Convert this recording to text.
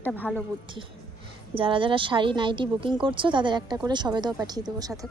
একটা ভালো বুদ্ধি, যারা যারা শাড়ি নাইটি বুকিং করছো তাদের একটা করে সবেদাও পাঠিয়ে দেবো সাথে।